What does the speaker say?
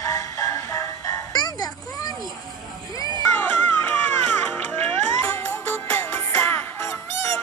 Anda, come! Todo mundo dança.